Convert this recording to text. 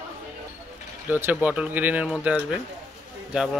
এটা হচ্ছে বটল গ্রিনের মধ্যে আসবে, জাবরা।